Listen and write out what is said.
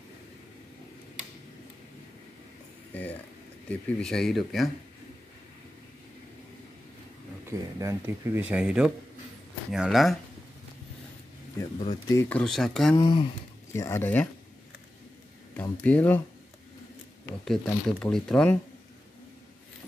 Ya, TV bisa hidup ya. Oke, dan TV bisa hidup, nyala. Ya, berarti kerusakan ya ada ya. Tampil. Oke, tampil Polytron.